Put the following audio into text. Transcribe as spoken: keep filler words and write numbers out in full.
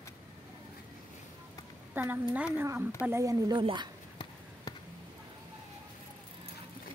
Tanam na ng ampalaya ni Lola.